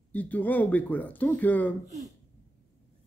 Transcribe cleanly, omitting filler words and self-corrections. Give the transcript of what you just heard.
Itura ou Bekola. Tant que.